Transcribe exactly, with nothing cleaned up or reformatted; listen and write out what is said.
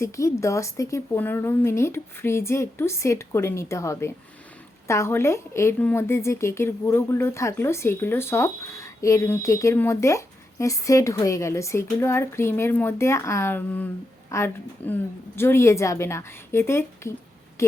কি দশ থেকে পনেরো মিনিট ফ্রিজে একটু সেট করে নিতে হবে। তাহলে এর মধ্যে যে কেকের গুঁড়োগুলো থাকলো সেগুলো সব এর কেকের মধ্যে সেট হয়ে গেল, সেগুলো আর ক্রিমের মধ্যে আর জড়িয়ে যাবে না। এতে।